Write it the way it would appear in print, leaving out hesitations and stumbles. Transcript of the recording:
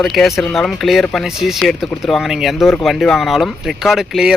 Case இருந்தாலும் clear பண்ணி CC எடுத்து கொடுத்துருவாங்க. நீங்கள் எந்த ஊருக்கு வண்டி வாங்கினாலும் ரெக்கார்டு கிளியர்.